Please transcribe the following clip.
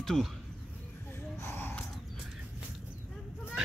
Two.